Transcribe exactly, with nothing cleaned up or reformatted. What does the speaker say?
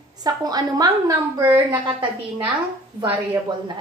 sa kung anumang number na katabi ng variable natin.